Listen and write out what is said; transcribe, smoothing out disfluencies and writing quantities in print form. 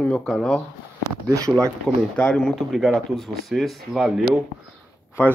No meu canal, deixa o like, o comentário. Muito obrigado a todos vocês. Valeu. Faz.